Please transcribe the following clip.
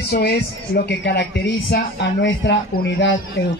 Eso es lo que caracteriza a nuestra unidad educativa.